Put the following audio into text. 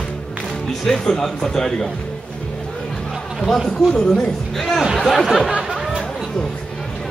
Nicht schlecht für einen alten Verteidiger. War doch gut, oder nicht? Ja, sag ich doch. Sag ich doch.